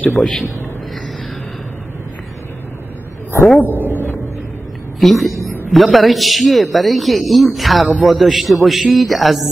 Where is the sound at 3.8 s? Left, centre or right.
Left.